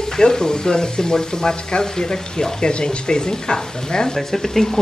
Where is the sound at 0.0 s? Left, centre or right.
Centre.